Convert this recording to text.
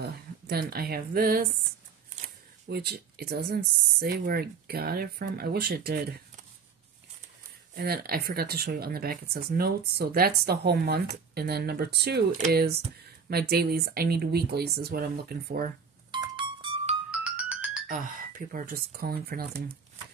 Then I have this, which it doesn't say where I got it from. I wish it did. And then I forgot to show you on the back, it says notes. So that's the whole month. And then number 2 is my dailies. I need weeklies is what I'm looking for. People are just calling for nothing.